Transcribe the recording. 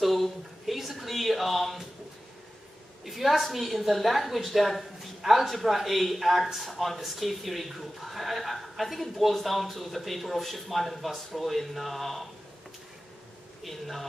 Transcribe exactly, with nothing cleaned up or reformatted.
So basically, um, if you ask me in the language that the algebra A acts on this K-theory group, I, I, I think it boils down to the paper of Schiffman and Vasserot in, uh, in uh,